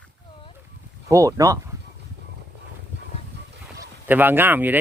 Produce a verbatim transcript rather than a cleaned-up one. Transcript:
โพดเนาะ แต่ว่างามอยู่เด้.